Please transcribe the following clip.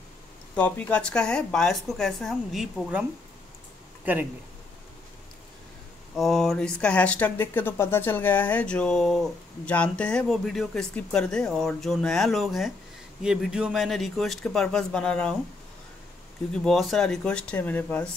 Topic आज का है बायस को कैसे हम रीप्रोग्राम करेंगे। और इसका हैशटैग देख के तो पता चल गया है, जो जानते हैं वो वीडियो को स्किप कर दे, और जो नया लोग हैं ये वीडियो मैंने रिक्वेस्ट के पर्पज़ बना रहा हूँ क्योंकि बहुत सारा रिक्वेस्ट है मेरे पास।